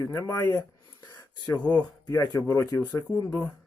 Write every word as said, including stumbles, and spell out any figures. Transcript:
Немає. Всього п'ять оборотів в секунду.